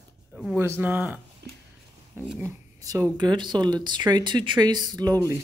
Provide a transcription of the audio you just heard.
Was not so good, so let's try to trace slowly.